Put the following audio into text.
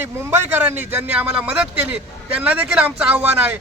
मुंबईकरांनी ज्यांनी आम्हाला मदत केली त्यांना देखील आमचं आव्हान आहे.